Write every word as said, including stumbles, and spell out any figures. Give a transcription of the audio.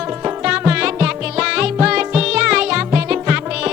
দামান একলাই বসিয়া আছেন খাটে।